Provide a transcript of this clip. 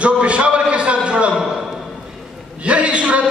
जो पेशावर के साथ जुड़ा हुआ है। यही सूरत।